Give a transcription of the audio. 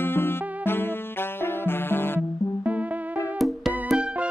(no speech)